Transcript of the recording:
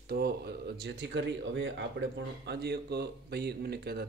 તો જેથી કરી હવે આપણે પણ આજે એક ભાઈ મને કહેતા.